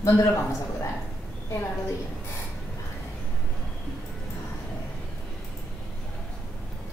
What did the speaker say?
¿Dónde lo vamos a bordar? En la rodilla. Vale. Vale.